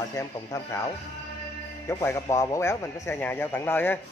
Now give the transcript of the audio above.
Xem cùng tham khảo. Chốt vài cặp bò bổ béo mình có xe nhà giao tận nơi ha.